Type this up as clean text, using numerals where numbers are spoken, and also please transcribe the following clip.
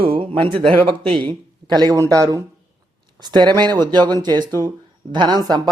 మంచి దైవభక్తి కలిగి ఉంటారు. స్థిరమైన ఉద్యోగం చేస్తూ ధనం.